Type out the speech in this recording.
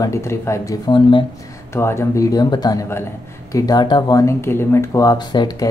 23 5G phone में। तो आज हम वीडियो में बताने वाले हैं कि डाटा वार्निंग की लिमिट को आप सेट।